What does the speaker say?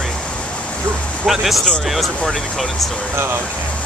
Not this story. I was reporting the Conan story. Oh, okay.